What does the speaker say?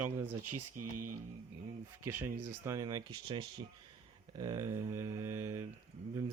Zaciski i w kieszeni zostanie na jakiejś części. Bym